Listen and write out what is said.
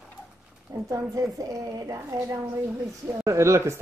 Entonces era muy juiciosa. Era la que estaba.